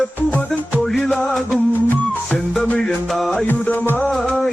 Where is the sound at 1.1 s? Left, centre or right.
Left.